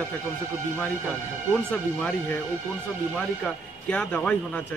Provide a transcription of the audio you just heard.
कम से कम बीमारी का कौन सा बीमारी है, वो कौन सा बीमारी का क्या दवाई होना चाहिए।